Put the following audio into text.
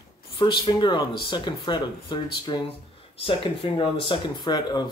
First finger on the second fret of the third string, second finger on the second fret of